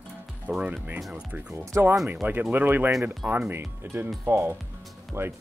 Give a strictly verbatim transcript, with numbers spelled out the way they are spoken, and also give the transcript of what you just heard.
thrown at me. That was pretty cool. Still on me. Like, it literally landed on me. It didn't fall. Like,